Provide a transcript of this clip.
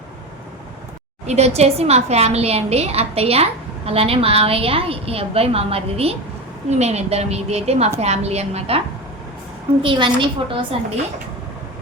ఇది వచ్చేసి మా ఫ్యామిలీ అండి. అత్తయ్య, అలానే మావయ్య, ఈ అబ్బాయి మా మరిది, మేమిద్దరం. ఇది అయితే మా ఫ్యామిలీ అనమాట. ఇంక ఇవన్నీ ఫొటోస్ అండి.